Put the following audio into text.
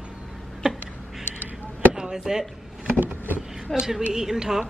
How is it? Should we eat and talk?